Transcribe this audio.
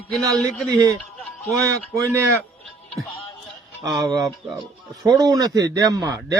કિનાલ નીકળી છે, કોઈને છોડવું નથી ડેમમાં.